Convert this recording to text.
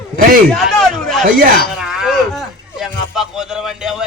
ஏய் ஐயா, எங்க அப்பா குதிரை வண்டியாவோ.